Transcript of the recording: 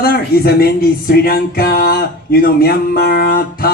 Is mainly Sri Lanka, Myanmar,